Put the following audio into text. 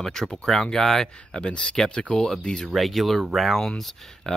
I'm a Triple Crown guy. I've been skeptical of these regular rounds.